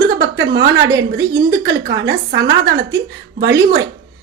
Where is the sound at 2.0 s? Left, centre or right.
Right.